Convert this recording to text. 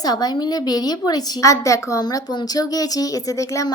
সবাই মিলে বেরিয়ে পড়েছি। আর দেখো আমরা পৌঁছেও গিয়েছি। এসে দেখলাম।